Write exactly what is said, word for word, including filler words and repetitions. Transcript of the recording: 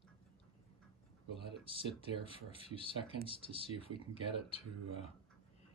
We'll let it sit there for a few seconds to see if we can get it to uh,